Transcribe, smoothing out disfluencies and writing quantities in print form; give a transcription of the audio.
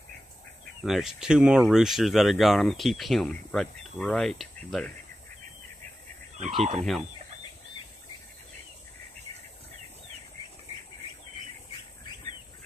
And there's two more roosters that are gone. I'm going to keep him right there. I'm keeping him.